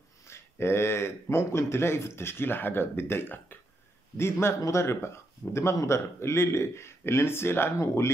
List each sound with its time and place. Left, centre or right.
0.3 s speech: left